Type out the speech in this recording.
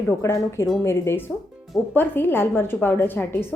ઢોકળાનું ખીરું ઉમેરી દઈશું. ઉપરથી લાલ મરચું પાવડર છાંટીશું.